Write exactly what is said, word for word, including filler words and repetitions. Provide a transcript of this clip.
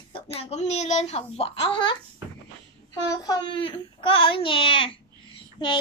Lúc nào cũng đi lên học võ hết, không có ở nhà. Ngày.